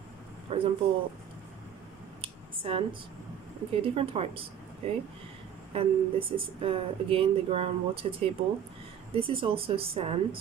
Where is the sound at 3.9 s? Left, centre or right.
Right.